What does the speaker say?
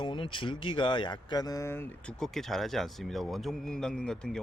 경우는 줄기가 약간은 두껍게 자라지 않습니다. 원종봉 당근 같은 경우.